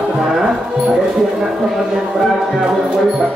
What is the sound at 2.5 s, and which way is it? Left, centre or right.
Speech, centre.